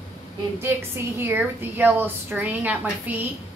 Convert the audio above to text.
And Dixie here with the yellow string at my feet.